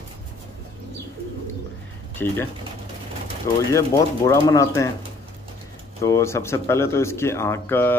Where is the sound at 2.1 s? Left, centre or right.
Centre.